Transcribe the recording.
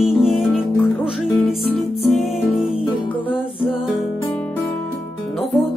Ели кружились, летели в глаза. Но вот.